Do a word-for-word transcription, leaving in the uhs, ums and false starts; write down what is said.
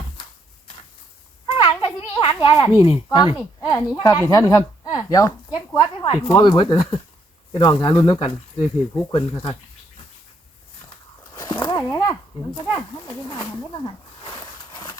ข้างหลังก็สิมีหามยา มีนี่ กองนี่เออนี่ ครับนี่แถวนี้ครับ เออ เดี๋ยว เย็บขวาไปหอด ติดครัวไปเบิดเลยไปลองหารุ่นแล้วกันเลยถือคุกคนครับ เดี๋ยวเดี๋ยวเดี๋ยวมันก็ได้มันไปหาหันได้บ้างหัน